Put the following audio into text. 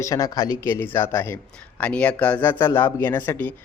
खाली केली जात आहे आणि या कर्जाचा लाभ घेण्यासाठी.